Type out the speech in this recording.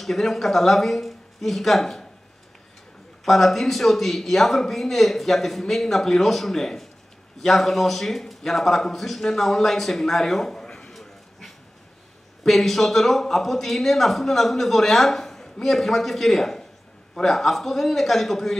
Και δεν έχουν καταλάβει τι έχει κάνει. Παρατήρησε ότι οι άνθρωποι είναι διατεθειμένοι να πληρώσουν για γνώση, για να παρακολουθήσουν ένα online σεμινάριο, περισσότερο από ότι είναι να έρθουν να δουν δωρεάν μια επιχειρηματική ευκαιρία. Ωραία. Αυτό δεν είναι κάτι το οποίο είναι